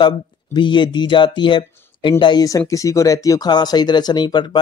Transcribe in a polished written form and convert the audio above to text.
तब भी ये दी जाती है। इंडाइजेशन किसी को रहती है, खाना सही तरह से नहीं पच।